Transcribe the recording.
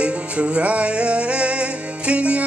Pariah opinion.